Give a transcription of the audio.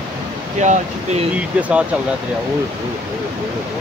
क्या स्पीड के साथ चल रहा है दरिया। ओए होए होए होए।